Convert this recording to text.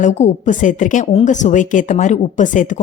அளவுக்கு உப்பு சேர்த்துருக்கேன். உங்கள் சுவைக்கேற்ற மாதிரி உப்பு சேர்த்துக்கோங்க.